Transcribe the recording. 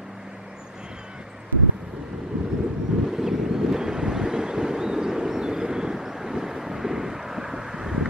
(no speech)